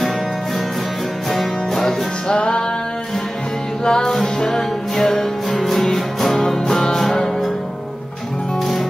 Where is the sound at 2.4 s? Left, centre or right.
Left.